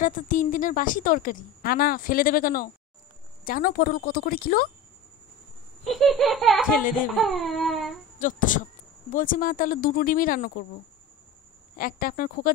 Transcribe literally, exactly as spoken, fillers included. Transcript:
ওটা তো তিন দিনের বাসি তরকারি। না না, ফেলে দেবে কেন? জানো পটল কত করে কিলো? ফেলে দেবে যত সব। বলছি মা, তাহলে দুটো ডিমই রান্না করবো, একটা আপনার খোকা।